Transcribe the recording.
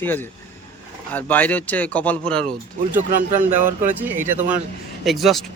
ঠিক আছে। আর বাইরে হচ্ছে কপালপোড়া রোদ। উল্টো ক্রম্পটন ব্যবহার করেছি, এইটা তোমার এক্সস্ট।